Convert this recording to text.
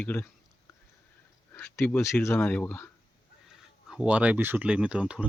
इकडे टिबल सीट जाणार आहे बघा. वारा बी सुटलंय मित्रांनो थोडं.